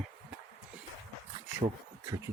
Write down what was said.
Çok kötü.